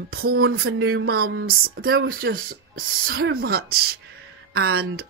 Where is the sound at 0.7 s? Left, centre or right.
Right.